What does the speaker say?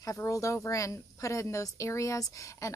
have rolled over and put in those areas, and